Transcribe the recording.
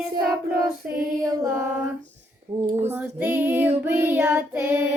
Запросила, пустив би я.